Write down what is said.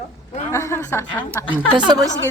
됐어 보시게.